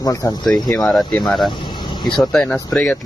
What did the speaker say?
तुम्हाला सांगतोय हे मारा ते मारा. मी स्वतः आहे ना स्प्रे घेतला.